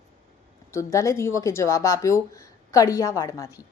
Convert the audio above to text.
તો દલિત યુવકે જવાબ આપ્યો, કડિયાવાડમાંથી.